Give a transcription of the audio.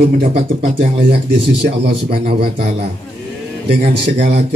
Mendapat tempat yang layak di sisi Allah Subhanahu wa taala dengan segala.